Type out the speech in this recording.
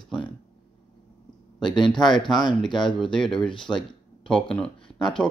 Plan. Like the entire time the guys were there, they were just like talking, not talking.